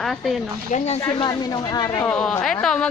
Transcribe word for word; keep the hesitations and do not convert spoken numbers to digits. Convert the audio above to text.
Asin, no? Ganyan si Mami nung araw. Oo. Eto,